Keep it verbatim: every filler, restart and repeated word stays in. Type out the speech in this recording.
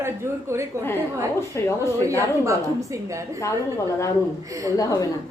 জোর করে করতে হ্যাঁ, হয়। অবশ্যই অবশ্যই, দারুণ গলা। Bathroom singer. দারুণ গলা, দারুণ, বললে হবে না।